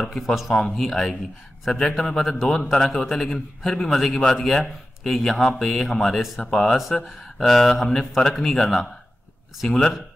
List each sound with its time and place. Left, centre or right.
0.0 s a man's voice: centre
7.8 s a man's voice: centre
9.7 s speech: centre